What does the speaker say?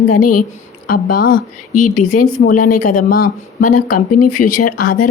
కానీ అబ్బా, ఈ డిజైన్స్ మూలానే కదమ్మా మన కంపెనీ ఫ్యూచర్.